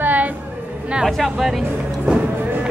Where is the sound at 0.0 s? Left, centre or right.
Right.